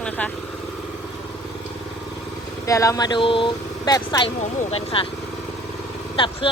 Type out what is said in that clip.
นะคะ เดี๋ยวเรามาดูแบบใส่หัวหมูกันค่ะ ดับเครื่อง